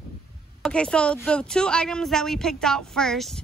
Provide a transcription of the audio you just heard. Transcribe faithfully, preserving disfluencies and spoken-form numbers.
Okay, so the two items that we picked out first.